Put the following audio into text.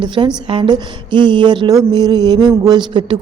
Friends. And ఈ ఇయర్లో మీరు ఏమేమి గోల్స్ పెట్టు.